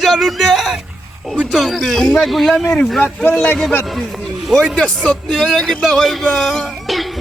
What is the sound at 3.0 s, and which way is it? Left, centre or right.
Speech, left.